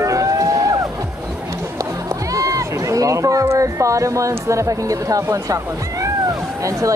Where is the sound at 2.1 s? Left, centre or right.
Right.